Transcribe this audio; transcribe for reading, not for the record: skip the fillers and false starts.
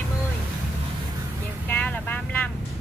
20, chiều cao là 35.